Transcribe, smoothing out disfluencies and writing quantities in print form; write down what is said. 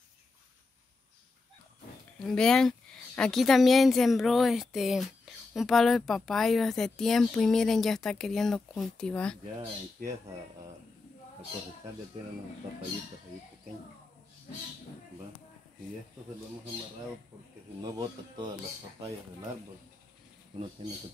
Vean, aquí también sembró un palo de papayo hace tiempo y miren, ya está queriendo cultivar. Ya empieza a cosechar, ya tiene unos papayitos ahí pequeños. ¿Va? Y esto se lo hemos amarrado porque si no bota todas las papayas del árbol. Uno tiene que